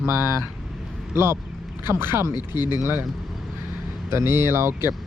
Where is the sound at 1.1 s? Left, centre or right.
Right.